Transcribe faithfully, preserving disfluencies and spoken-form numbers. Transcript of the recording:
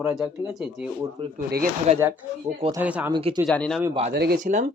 করা যাক, ঠিক আছে? যে ওর উপর একটু রেগে থাকা যাক। ও কোথায় গেছে আমি কিছু জানি না, আমি বাজারে গেছিলাম।